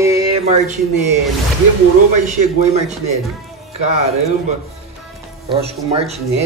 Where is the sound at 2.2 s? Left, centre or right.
Right.